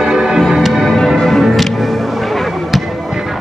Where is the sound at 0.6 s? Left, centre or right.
Centre.